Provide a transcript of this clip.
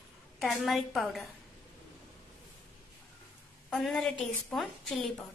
Turmeric powder, 1.5 teaspoon chilli powder.